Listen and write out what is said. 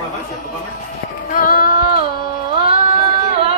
Oh.